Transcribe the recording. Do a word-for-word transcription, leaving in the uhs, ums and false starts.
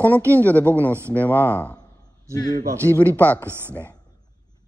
この近所で僕のおすすめはジブリパーク。ジブリパークっすね。